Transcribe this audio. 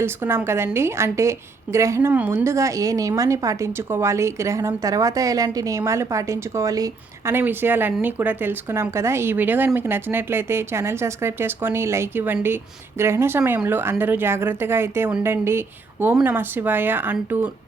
తెలుసుకున్నాం కదండి. అంటే గ్రహణం ముందుగా ఏ నియమాన్ని పాటించుకోవాలి, గ్రహణం తర్వాత ఎలాంటి నియమాలు పాటించుకోవాలి అనే విషయాలన్నీ కూడా తెలుసుకున్నాం కదా. ఈ వీడియో కానీ మీకు నచ్చినట్లయితే ఛానల్ సబ్స్క్రైబ్ చేసుకొని లైక్ ఇవ్వండి. గ్రహణ సమయంలో అందరూ జాగ్రత్తగా అయితే ఉండండి. ఓం నమః శివాయ అంటూ.